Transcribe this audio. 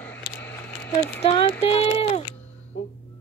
Let's stop there.